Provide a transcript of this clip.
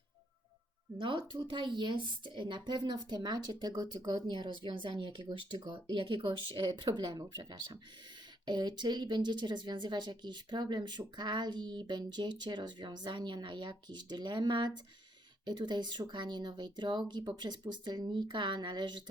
No tutaj jest na pewno w temacie tego tygodnia rozwiązanie jakiegoś problemu, przepraszam. Czyli będziecie rozwiązywać jakiś problem, szukali będziecie rozwiązania na jakiś dylemat. Tutaj jest szukanie nowej drogi poprzez pustelnika, należy to